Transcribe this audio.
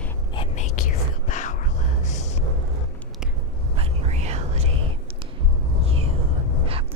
and make you feel powerless. But in reality, you have the